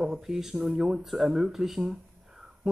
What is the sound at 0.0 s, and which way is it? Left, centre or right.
Speech, centre.